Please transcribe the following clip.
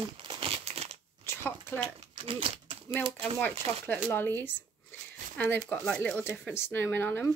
Chocolate, milk and white chocolate lollies, and they've got like little different snowmen on them.